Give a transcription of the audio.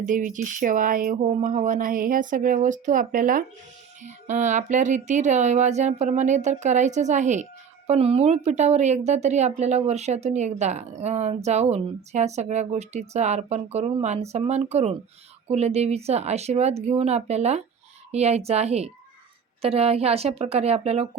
देवीची सेवा आहे, होम हवन आहे, ह्या सगळ्या वस्तू आपल्याला आपल्या रीतिरिवाजांप्रमाणे तर करायचंच आहे, पण मूळ पीठावर एकदा तरी आपल्याला वर्षातून एकदा जाऊन ह्या सगळ्या गोष्टीचं अर्पण करून, मानसन्मान करून, कुलदेवीचा आशीर्वाद घेऊन आपल्याला यायचं आहे. तर ह्या अशा प्रकारे आपल्याला.